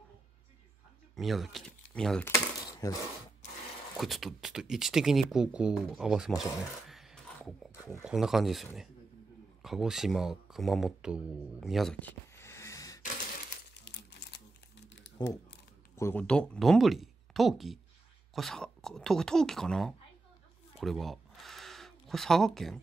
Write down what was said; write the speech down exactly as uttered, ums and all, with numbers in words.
宮崎、宮崎、宮崎。これちょっと、ちょっと位置的にこう、こう合わせましょうね。こう、こう、こんな感じですよね。鹿児島、熊本、宮崎。お、これ、これ、ど、どんぶり陶器これさ、と陶器かなこれは。これ佐賀県。